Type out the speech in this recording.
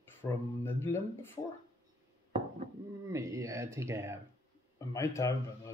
From Netherlands before? Yeah, I think I have. I might have, but I